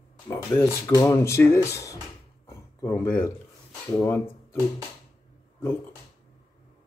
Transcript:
My beard's grown, see this? Grown beard. So I want to look.